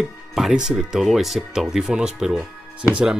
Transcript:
Parece de todo excepto audífonos, pero sinceramente.